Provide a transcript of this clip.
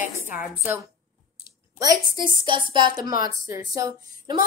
Next time. So let's discuss about the monsters. So the